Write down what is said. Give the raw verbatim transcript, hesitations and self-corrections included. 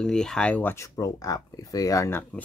The HiWatch Pro app, if we are not mistaken.